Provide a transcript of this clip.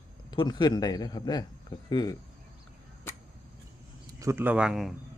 ทุนขึ้นได้นะครับเด้อก็คือ ชุดระวัง